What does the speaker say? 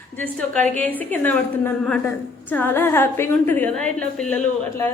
Just ఒక అడిగేసి కింద పడుతుంది అనమాట. చాలా హ్యాపీగా ఉంటుంది కదా ఇట్లా పిల్లలు అట్లా.